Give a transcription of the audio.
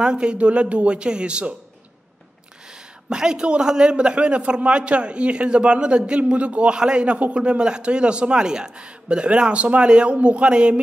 Ay dowladdu wajahayso. Maxay ka wada hadleen Madaxweyne Farmaajo iyo xildhibaanada Galmudug oo xalay ayna ku kulmeen madaxtooyada Soomaaliya? Madaxweynaha Soomaaliya u muuqanaya.